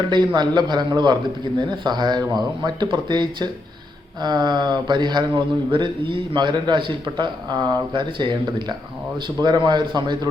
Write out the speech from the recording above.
ഈ നല്ല ഫലങ്ങൾ വർദ്ധിപ്പിക്കുന്നതിന് സഹായകമാകും. മറ്റ് പ്രത്യേകിച്ച് പരിഹാരങ്ങളൊന്നും ഇവർ ഈ മകരം രാശിയിൽപ്പെട്ട ആൾക്കാർ ചെയ്യേണ്ടതില്ല. ശുഭകരമായ ഒരു സമയത്തിലൂടെ.